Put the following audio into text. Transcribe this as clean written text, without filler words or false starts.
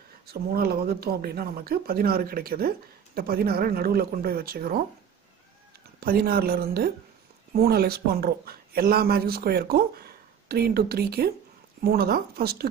So 3ஆல் வகுத்தோம் அப்படின்னா நமக்கு 16 கிடைக்கிது. இந்த 16 நடுவில் கொண்டு போய் வச்சுக்கிறோம். 16லேருந்து 3 லெஸ் பண்ணுறோம். எல்லா மேஜிக் ஸ்கொயருக்கும் 3 × 3க்கு 3 தான். ஃபஸ்ட்டு.